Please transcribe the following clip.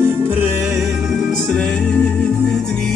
Presretni.